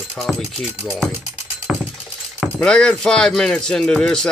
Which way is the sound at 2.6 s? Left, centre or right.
Centre.